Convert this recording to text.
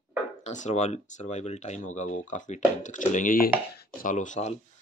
Survival time होगा वो काफ़ी टाइम तक चलेंगे ये, सालों साल।